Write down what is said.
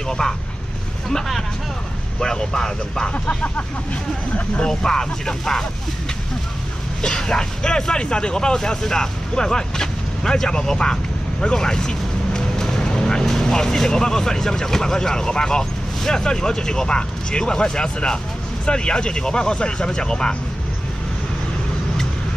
500，无啦，500，200，500，不是200。来，那个蒜泥3块500块谁要吃的？500块，来吃无500，我讲来四。来，哦，4块500块蒜泥下面讲500块就好了，500块。你看蒜泥我就是500，选500块谁要吃的？蒜泥也就是500块，蒜泥下面讲500。